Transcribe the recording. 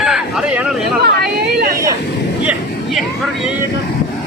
अरे येणार येणार. ये ये ये, ये ये कर.